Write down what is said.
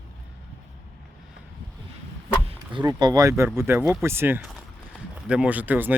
Група Viber буде в описі, де можете ознайомитися.